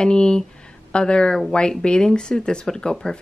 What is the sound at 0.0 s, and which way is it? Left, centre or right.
Speech, left.